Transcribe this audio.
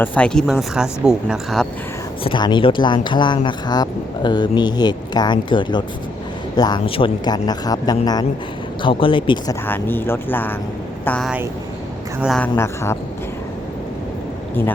รถไฟที่เมืองสตราสบูร์กนะครับ สถานีรถรางข้างล่างนะครับ มีเหตุการณ์เกิดรถ รางชนกันนะครับ ดังนั้นเขาก็เลยปิดสถานีรถรางใต้ ข้างล่างนะครับ นี่นะ